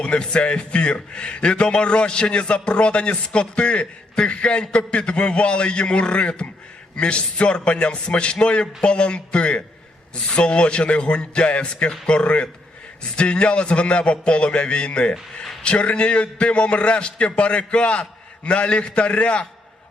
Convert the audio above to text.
Наповнився ефір, і доморощені запродані скоти тихенько підбивали їм у ритм між сьорбанням смачної баланди з золочених гундяєвських корит. Здійнялось в небо полум'я війни. Чорніють димом рештки барикад на ліхтарях.